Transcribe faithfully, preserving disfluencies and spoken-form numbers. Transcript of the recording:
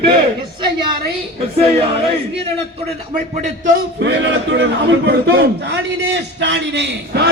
எஸ்ஐஆரை எஸ்ஐஆரை சுயநலத்துடன் அமல்படுத்தும் சுயநலத்துடன் அமல்படுத்தும் ஸ்டாலினே, ஸ்டாலினே.